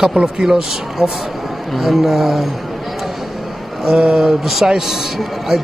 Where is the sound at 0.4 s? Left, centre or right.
Centre.